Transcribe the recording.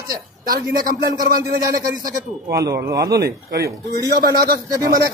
છે. તારે જેને કમ્પ્લેન કરવાની તેને જાને કરી શકે તું. વાંધો નહીં, કરીએ. તું વિડીયો બનાવતો તે બી મને.